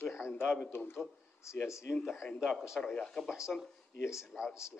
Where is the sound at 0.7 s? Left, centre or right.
Left.